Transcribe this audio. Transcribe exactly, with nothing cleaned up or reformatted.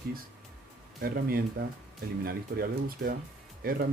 X, herramienta, eliminar historial de búsqueda, herramienta.